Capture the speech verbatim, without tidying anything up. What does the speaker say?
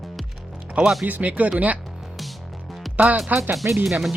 เพราะว่า Peacemaker ตัวเนี้ย ถ้าถ้าจัดไม่ดีเนี่ยมัน